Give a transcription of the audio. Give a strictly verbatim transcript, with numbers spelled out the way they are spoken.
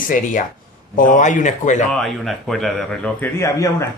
Sería? ¿O No, hay una escuela? No hay una escuela de relojería. Había una.